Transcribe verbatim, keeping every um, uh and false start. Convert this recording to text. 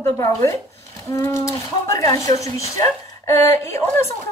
Podobały. Mm, w Home Bargainsie oczywiście. E, I one są